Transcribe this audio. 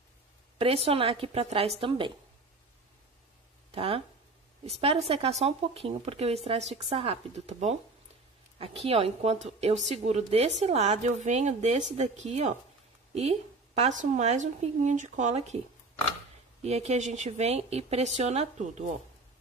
Pressionar aqui pra trás também, tá? Espero secar só um pouquinho, porque o strass fixa rápido, tá bom? Aqui, ó, enquanto eu seguro desse lado, eu venho desse daqui, ó, e passo mais um pinguinho de cola aqui. E aqui a gente vem e pressiona tudo, ó.